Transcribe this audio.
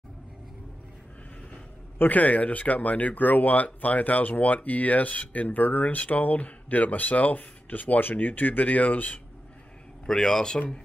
Okay, I just got my new Growatt 5000 watt ES inverter installed. Did it myself, just watching YouTube videos. Pretty awesome.